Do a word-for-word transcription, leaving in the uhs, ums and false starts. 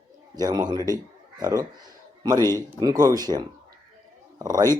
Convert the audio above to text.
జగన్మోహన్ రెడ్డి గారు. మరి ఇంకో విషయం, రైతు.